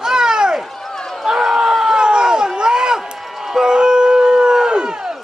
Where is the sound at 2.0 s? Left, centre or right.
Right.